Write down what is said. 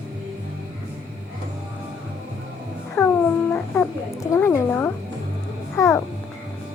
ဟုတ်မဒီမှာနေနော်ဟုတ်။